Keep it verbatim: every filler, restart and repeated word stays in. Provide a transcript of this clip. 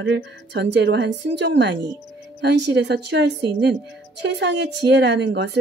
전제로 한 순종만이 현실에서 취할 수 있는 최상의 지혜라는 것을.